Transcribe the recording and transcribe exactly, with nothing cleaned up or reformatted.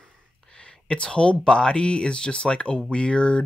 Its whole body is just like a weird